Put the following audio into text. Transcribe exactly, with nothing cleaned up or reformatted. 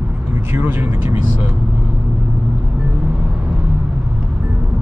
몸이 기울어지는 느낌이 있어요.